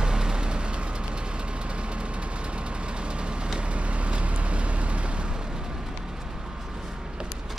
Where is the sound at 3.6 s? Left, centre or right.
Right.